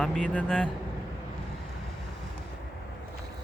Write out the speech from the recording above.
Замінене.